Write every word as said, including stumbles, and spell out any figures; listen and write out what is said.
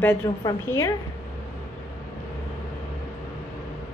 Bedroom from here.